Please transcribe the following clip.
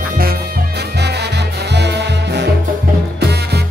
(no speech)